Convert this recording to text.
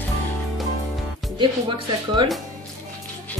Dès qu'on voit que ça colle,